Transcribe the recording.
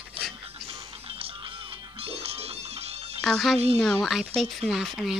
I'll have you know, I played FNAF and I